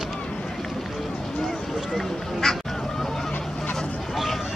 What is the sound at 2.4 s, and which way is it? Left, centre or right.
Goose, centre.